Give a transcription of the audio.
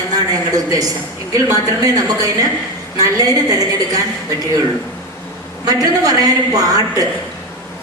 എന്നാണ് ഞങ്ങളുടെ ഉദ്ദേശം. എങ്കിൽ മാത്രമേ നമുക്കതിന് നല്ലതിനെ തിരഞ്ഞെടുക്കാൻ പറ്റുകയുള്ളൂ. മറ്റൊന്ന് പറയാൻ പാട്ട്.